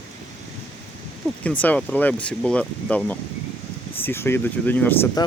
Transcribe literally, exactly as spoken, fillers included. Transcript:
Тут кінцева тролейбусів була давно. Всі, що їдуть від університету.